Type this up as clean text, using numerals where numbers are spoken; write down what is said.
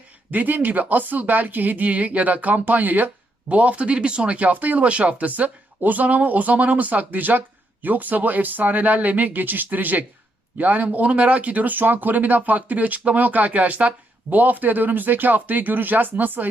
Dediğim gibi asıl belki hediyeyi ya da kampanyayı bu hafta değil, bir sonraki hafta yılbaşı haftası. O zamana mı saklayacak yoksa bu efsanelerle mi geçiştirecek? Yani onu merak ediyoruz. Şu an Konami'den farklı bir açıklama yok arkadaşlar. Bu hafta ya da önümüzdeki haftayı göreceğiz. Nasıl